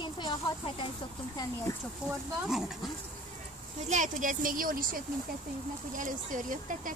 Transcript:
Olyan 6 heten szoktunk lenni egy csoportban. Hogy lehet, hogy ez még jól is jött mindkettőjüknek, hogy először jöttetek.